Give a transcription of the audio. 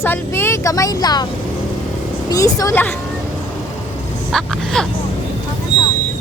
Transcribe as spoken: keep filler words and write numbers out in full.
Salvi, gamay lang. Piso lang.